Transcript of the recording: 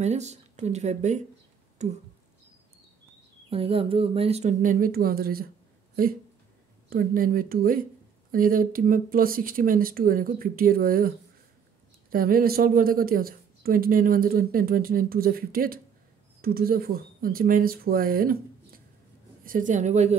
Minus 25 by 2 भनेको हाम्रो -29 by 2 आउँदो रहेछ है, 29 बाई 2 है। अनि यतापट्टिमा प्लस 60 माइनस 2 भनेको 58 भयो। र हामीले यसलाई सल्भ गर्दा कति आउँछ? 29 1 जा 29, 29 2 जा 58, 2 2 जा 4, भनेपछि -4 आयो होइन। यसरी चाहिँ हामीले वाइको।